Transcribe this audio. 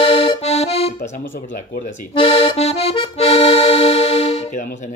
Y pasamos sobre el acorde así. Y quedamos en